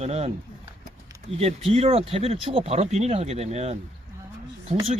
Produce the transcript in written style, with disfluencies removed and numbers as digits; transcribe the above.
거는 이게 비료나 퇴비를 주고 바로 비닐을 하게 되면 부숙.